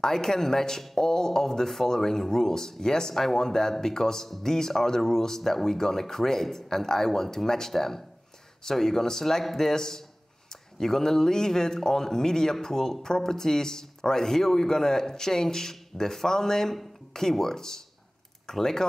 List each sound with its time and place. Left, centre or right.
0.0 s speech: centre